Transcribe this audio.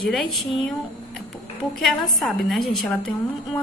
Direitinho, porque ela sabe, né, gente? Ela tem uma